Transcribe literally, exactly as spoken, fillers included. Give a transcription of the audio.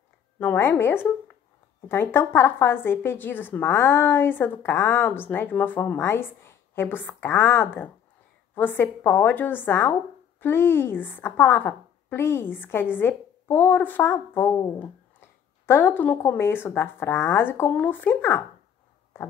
Não é mesmo? Então, então para fazer pedidos mais educados, né, de uma forma mais rebuscada, você pode usar o please. A palavra please quer dizer por favor, tanto no começo da frase como no final, tá?